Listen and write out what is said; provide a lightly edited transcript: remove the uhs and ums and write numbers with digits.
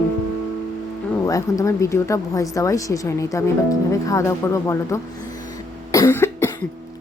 ও এখন তো আমার ভিডিওটা ভয়েস দেওয়াই শেষ হয়নি, তো আমি এবার কীভাবে খাওয়া দাওয়া করবো বলো তো?